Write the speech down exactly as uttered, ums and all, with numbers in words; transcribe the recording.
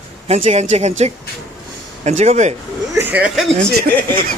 Handshake, handshake, handshake. Handshake হবে? Handshake.